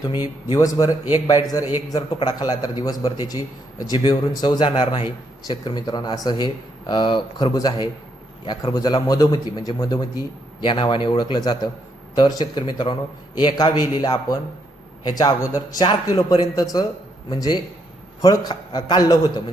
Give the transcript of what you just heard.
तुम्ही दिवसभर एक बाईट जर एक जर तुकडा खाल्ला तर दिवसभर त्याची जिभेवरून चव जाणार नाही. शेतकरी मित्रांनो, असं हे खरबूज आहे. या खरबुजाला मधुमती म्हणजे मधुमती या नावाने ओळखलं जातं. तर शेतकरी मित्रांनो, एका वेलीला आपण ह्याच्या अगोदर 4 किलोपर्यंतचं म्हणजे फळ काढलं होतं.